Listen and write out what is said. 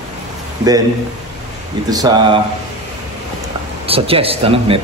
Then, dito sa chest, ano, may